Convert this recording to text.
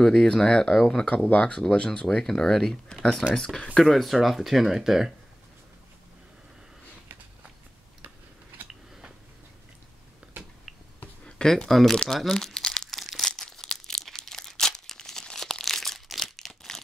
Of these, and I opened a couple boxes of Legends Awakened already. That's nice. Good way to start off the tin right there. Okay, onto the Platinum.